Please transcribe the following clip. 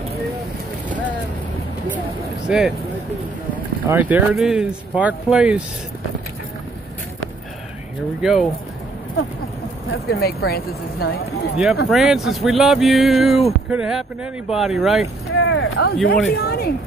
That's it. All right, there it is, Park Place. Here we go. That's gonna make Francis's night. Yep, Francis, we love you. Could have happened to anybody, right? Sure. Oh, you want the awning.